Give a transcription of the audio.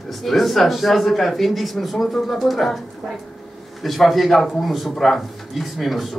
Strâns se așează ca fiind x minus 1 tot la pătrat. Da, corect. Deci va fi egal cu 1 supra x minus